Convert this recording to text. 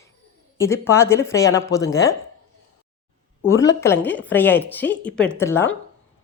இது பாதியில் ஃப்ரை ஆனால் போதுங்க. உருளைக்கிழங்கு ஃப்ரை ஆயிடுச்சு. இப்போ எடுத்துடலாம்.